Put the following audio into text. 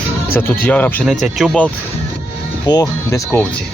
Це тут яра пшениця Тюбалт по дисковці.